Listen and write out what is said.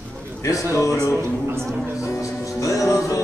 Estoriu.